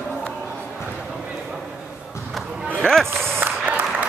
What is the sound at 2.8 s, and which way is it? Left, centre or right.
Speech, centre.